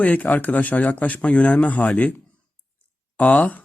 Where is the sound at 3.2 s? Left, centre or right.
Left.